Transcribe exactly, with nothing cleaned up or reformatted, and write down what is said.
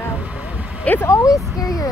It's always scarier.